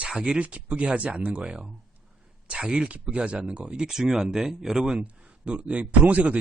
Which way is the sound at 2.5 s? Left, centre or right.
Centre.